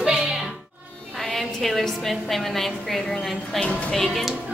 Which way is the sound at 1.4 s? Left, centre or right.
Centre.